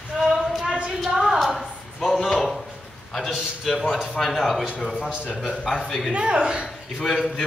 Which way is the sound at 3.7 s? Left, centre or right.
Centre.